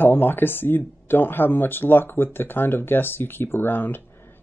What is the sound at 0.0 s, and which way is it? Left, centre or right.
Speech, left.